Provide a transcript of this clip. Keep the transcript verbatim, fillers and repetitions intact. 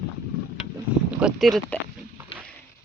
ಗೊತ್ತಿರುತ್ತೆ.